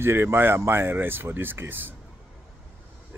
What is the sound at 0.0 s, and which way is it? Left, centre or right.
Speech, right.